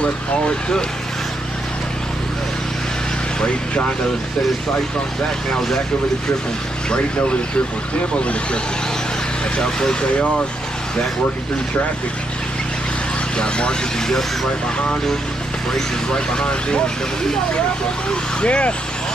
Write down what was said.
That's all it took. Braden trying to set his sights on Zach now. Zach over the triple. Braden over the triple. Tim over the triple. That's how close they are. Zach working through traffic. Got Marcus and Justin right behind him. Braden is right behind them. Coming through the finish. Yes.